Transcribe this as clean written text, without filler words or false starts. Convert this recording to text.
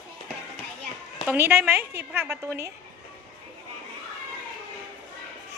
ตรงนี้ได้ไหมที่ข้างประตูนี้